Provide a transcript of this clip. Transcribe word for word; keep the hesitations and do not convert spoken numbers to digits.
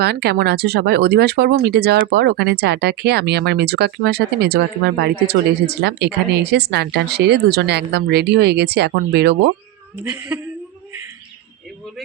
কেমন আছো সবাই? অধিবাস পর্ব মিটে যাওয়ার পর ওখানে চাটা খেয়ে আমি আমার মেজো কাকিমার সাথে মেজো কাকিমার বাড়িতে চলে এসেছিলাম। এখানে এসে স্নান টান সেরে দুজনে একদম রেডি হয়ে গেছি, এখন বেরোবো।